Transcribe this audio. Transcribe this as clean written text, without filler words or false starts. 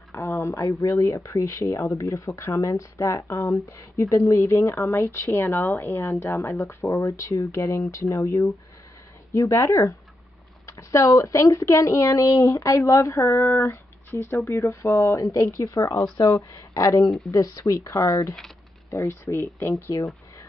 I really appreciate all the beautiful comments that you've been leaving on my channel, and I look forward to getting to know you better. So thanks again, Annie. I love her. She's so beautiful. And thank you for also adding this sweet card. Very sweet. Thank you.